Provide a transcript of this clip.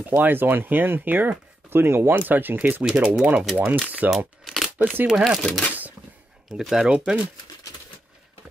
Supplies on hand here, including a one-touch in case we hit a one of one. So let's see what happens. Get that open.